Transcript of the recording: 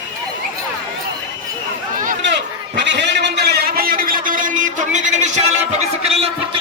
1750 అడుగుల దూరాన్ని 9 నిమిషాల 10 సెకండ్లలో పూర్తి.